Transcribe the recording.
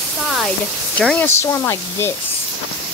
Side during a storm like this.